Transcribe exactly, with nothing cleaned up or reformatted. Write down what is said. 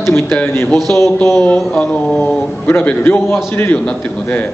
っきも言ったように、舗装とあのグラベル両方走れるようになっているので。